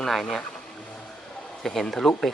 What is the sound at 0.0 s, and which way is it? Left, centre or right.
Speech, centre.